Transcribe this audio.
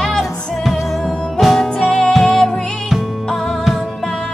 At a cemetery on my.